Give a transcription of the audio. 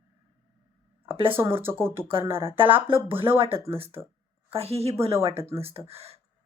आपल्या समोरचं कौतुक करणारा, त्याला आपलं भलं वाटत नसतं, काहीही भलं वाटत नसतं.